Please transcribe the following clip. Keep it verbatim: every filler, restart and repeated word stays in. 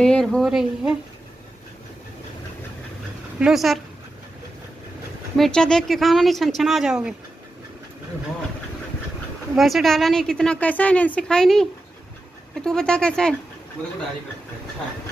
देर हो रही है। लो सर, मिर्चा देख के खाना नहीं छनछना जाओगे। वैसे डाला नहीं कितना। कैसा है नैन्सी, खाई नहीं? तू बता कैसा है? अच्छा।